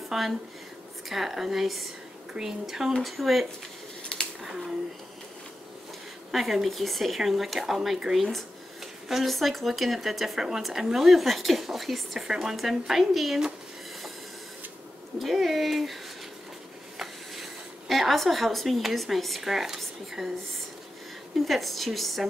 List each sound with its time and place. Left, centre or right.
0.1 s speech: centre
4.0 s a sound: centre
6.3 s speech: centre
15.1 s speech: centre
21.5 s speech: centre